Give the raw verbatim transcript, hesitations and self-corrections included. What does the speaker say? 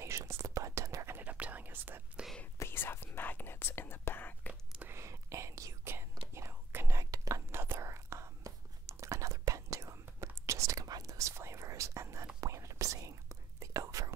The budtender ended up telling us that these have magnets in the back, and you can, you know, connect another, um, another pen to them just to combine those flavors. And then we ended up seeing the over.